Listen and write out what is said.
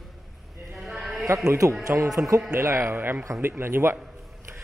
Các đối thủ trong phân khúc đấy là em khẳng định là như vậy.